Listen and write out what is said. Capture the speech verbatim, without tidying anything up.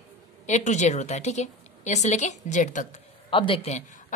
A to Z होता है, ठीक है, ए से लेके जेड तक। अब देखते हैं।